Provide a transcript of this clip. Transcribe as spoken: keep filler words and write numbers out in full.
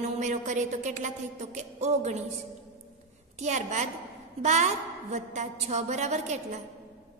ઉમેરો કરીએ તો કેટલા થઈ? તો કે ઓગણીસ. ત્યારબાદ બાર વત્તા છ બરાબર કેટલા?